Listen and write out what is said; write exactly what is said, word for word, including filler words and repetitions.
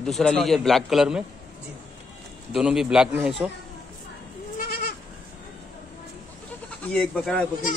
दूसरा लीजिए black colour में, जी दोनों भी ब्लैक में है। सो ये एक बकरा है।